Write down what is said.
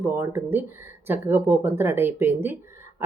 బాగుంటుంది. చక్కగా పోపు అంతా రెడీ అయిపోయింది.